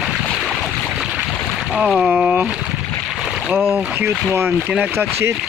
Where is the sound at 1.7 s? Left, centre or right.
Centre.